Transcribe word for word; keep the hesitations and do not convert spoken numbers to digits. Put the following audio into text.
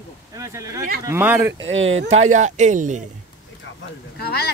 Mar, eh, talla L.